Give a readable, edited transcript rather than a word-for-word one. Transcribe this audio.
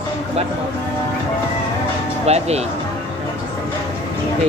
Bởi vì.